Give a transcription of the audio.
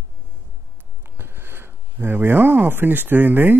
There we are, I've finished doing these.